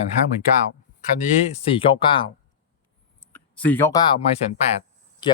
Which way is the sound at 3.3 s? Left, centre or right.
Centre.